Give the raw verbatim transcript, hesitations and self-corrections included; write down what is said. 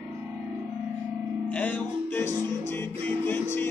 É um texto de brilhante.